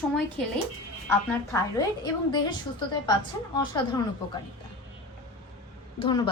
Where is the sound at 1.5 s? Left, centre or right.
Centre.